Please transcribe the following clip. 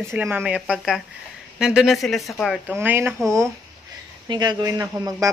Sila mamaya pagka nandun na sila sa kwarto. Ngayon ako, may gagawin ako.